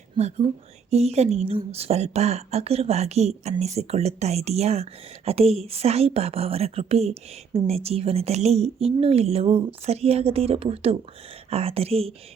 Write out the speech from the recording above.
ಮಗು, ಈಗ ನೀನು ಸ್ವಲ್ಪ ಹಗುರವಾಗಿ ಅನ್ನಿಸಿಕೊಳ್ಳುತ್ತಾ ಇದೆಯಾ? ಅದೇ ಸಾಯಿಬಾಬಾ ಅವರ ಕೃಪೆ. ನಿನ್ನ ಜೀವನದಲ್ಲಿ ಇನ್ನೂ ಎಲ್ಲವೂ ಸರಿಯಾಗದೇ ಇರಬಹುದು, ಆದರೆ.